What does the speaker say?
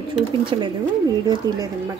చూపించలేదు, వీడియో తీయలేదన్నమాట.